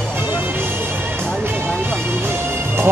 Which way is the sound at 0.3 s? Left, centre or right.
Right.